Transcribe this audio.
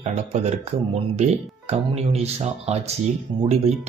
நடப்பதற்கு முன்பே கம்யூனிச ஆட்சியில் முடிவைத்.